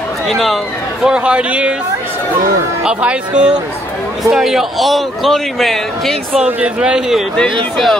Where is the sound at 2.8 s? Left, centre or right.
Centre.